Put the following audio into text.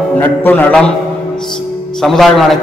நட்பு நலம் சமுதாய.